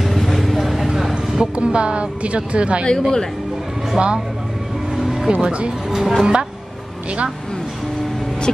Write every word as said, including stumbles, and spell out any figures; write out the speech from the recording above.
볶음밥, 디저트 다 있는데. 나 이거 먹을래. 뭐? 그게 뭐지? 볶음밥? 이거? 응.